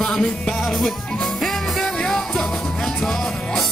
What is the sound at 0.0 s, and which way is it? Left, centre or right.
Music, centre.